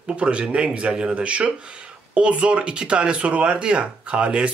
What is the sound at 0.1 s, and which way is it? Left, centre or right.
Speech, right.